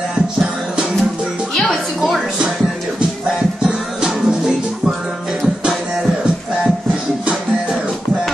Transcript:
Yo, it's 2 quarters.